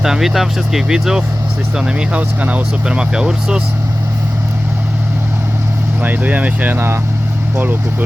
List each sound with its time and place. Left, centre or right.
0.0 s speech: centre
6.0 s speech: right